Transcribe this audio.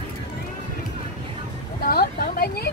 Tưởng phải nhí.